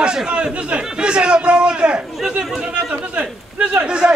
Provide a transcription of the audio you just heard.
Влизай! Влизай направо вътре! Влизай по земята, влизай! Влизай! Влизай!